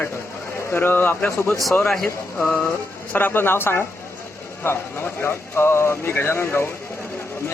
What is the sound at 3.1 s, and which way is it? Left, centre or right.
Speech, left.